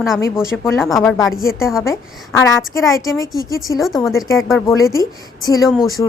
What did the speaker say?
আমি বসে পড়লাম, আবার বাড়ি যেতে হবে। আর আজকের আইটেমে কি কি ছিল তোমাদেরকে একবার বলে দিই। ছিল মুসুর।